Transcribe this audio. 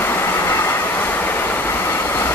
(no speech)